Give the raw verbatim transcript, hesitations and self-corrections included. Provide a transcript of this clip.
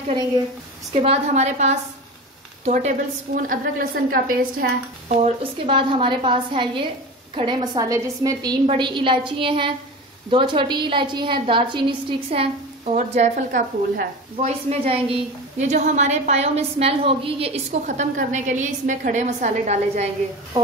करेंगे। उसके बाद हमारे पास दो टेबलस्पून अदरक लहसुन का पेस्ट है और उसके बाद हमारे पास है ये खड़े मसाले, जिसमें तीन बड़ी इलायची हैं, दो छोटी इलायची हैं, दालचीनी स्टिक्स हैं और जायफल का फूल है, वो इसमें जाएंगी। ये जो हमारे पायों में स्मेल होगी, ये इसको ख़त्म करने के लिए इसमें खड़े मसाले डाले जाएंगे।